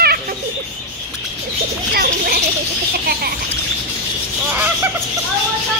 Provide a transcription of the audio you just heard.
So many.